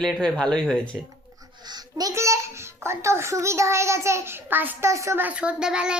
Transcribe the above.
Late হয়ে ভালোই হয়েছে। দেখলে কত সুবিধা হয়ে গেছে, 5টার সময় সন্ধ্যেবেলায়।